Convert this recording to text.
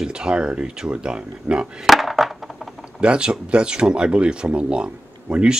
Entirety to a diamond. Now, that's from, I believe, from a lung. When you